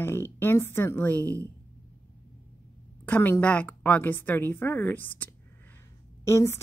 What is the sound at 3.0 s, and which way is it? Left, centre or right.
A woman's voice, centre.